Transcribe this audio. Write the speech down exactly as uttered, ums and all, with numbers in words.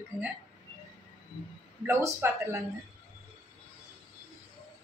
இருக்குங்க. ப்ளவுஸ் பார்த்துடலாங்க.